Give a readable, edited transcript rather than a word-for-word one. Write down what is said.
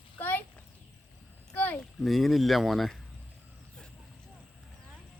മീനില്ല മോനെ.